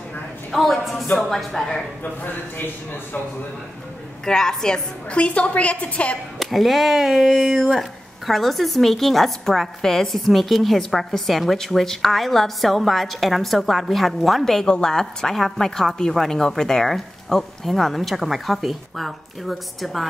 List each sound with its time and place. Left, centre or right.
0.5 s a woman's voice: centre
2.2 s a man's voice: left
4.3 s a woman's voice: centre
5.1 s a woman's voice: left
6.4 s a woman's voice: centre